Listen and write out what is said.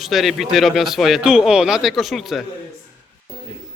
Cztery bity robią swoje. Tu, o, na tej koszulce.